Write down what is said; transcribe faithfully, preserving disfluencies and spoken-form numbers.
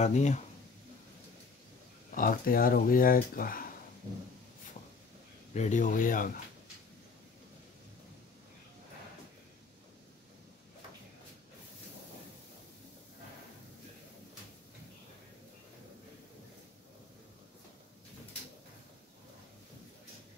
दी है, आग तैयार हो गई है, रेडी हो गई है आग।